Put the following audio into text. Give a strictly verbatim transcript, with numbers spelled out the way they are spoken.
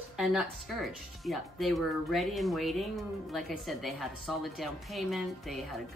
And not discouraged. Yeah, they were ready and waiting. Like I said, they had a solid down payment. They had a